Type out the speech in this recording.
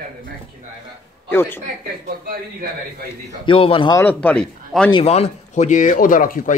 Jó. Jó van, hallott, Pali? Annyi van, hogy odarakjuk a